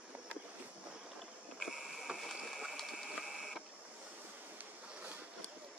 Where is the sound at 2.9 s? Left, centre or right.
Centre.